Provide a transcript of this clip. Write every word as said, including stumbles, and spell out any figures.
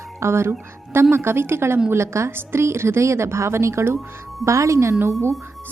ಅವರು ತಮ್ಮ ಕವಿತೆಗಳ ಮೂಲಕ ಸ್ತ್ರೀ ಹೃದಯದ ಭಾವನೆಗಳು, ಬಾಳಿನ ನೋವು.